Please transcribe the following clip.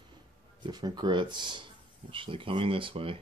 Different grits, actually coming this way.